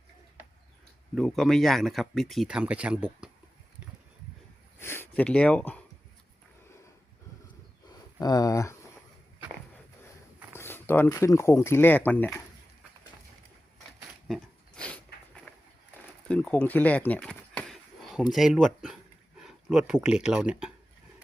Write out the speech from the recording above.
ดูก็ไม่ยากนะครับ วิธีทำกระชังบก เสร็จแล้ว ตอนขึ้นโครงทีแรกมันเนี่ย ขึ้นโครงที่แรกเนี่ย ผมใช้ลวดผูกเหล็กเราเนี่ย